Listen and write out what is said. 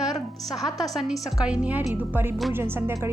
दर 6 तासांनी सकाळी न्याहारी, दुपारी भोजन, संध्याकाळी.